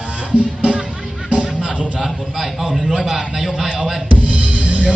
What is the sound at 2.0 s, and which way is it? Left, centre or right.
A man's voice, centre.